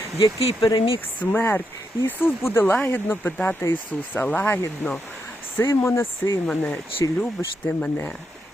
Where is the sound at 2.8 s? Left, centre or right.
Left.